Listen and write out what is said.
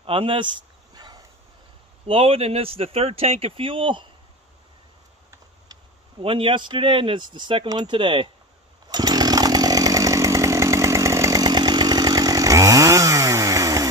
On this load, and this is the third tank of fuel. One yesterday, and it's the second one today.